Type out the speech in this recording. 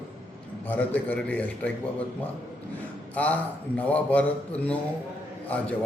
ભારતે કરેલી એરસ્ટ્રાઇક બાબતમાં આ નવા ભારતનો આ જવાબ.